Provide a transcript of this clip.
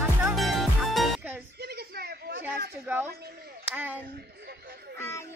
I'm not really happy because she has to go and.